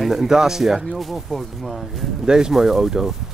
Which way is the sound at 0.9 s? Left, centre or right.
Centre.